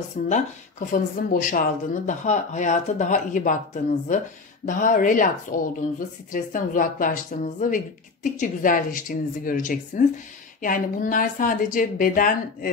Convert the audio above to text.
Sonrasında kafanızın boşaldığını, daha hayata daha iyi baktığınızı, daha relax olduğunuzu, stresten uzaklaştığınızı ve gittikçe güzelleştiğinizi göreceksiniz. Yani bunlar sadece beden